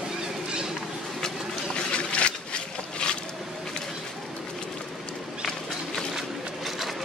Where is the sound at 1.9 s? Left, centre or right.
Left.